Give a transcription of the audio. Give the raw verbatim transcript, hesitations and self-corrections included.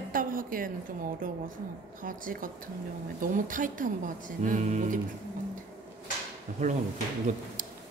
뺐다 하기에는 좀 어려워서 바지 같은 경우에 너무 타이트한 바지는 음. 못 입을 것 같아요. 헐렁한 볼게요. 이거.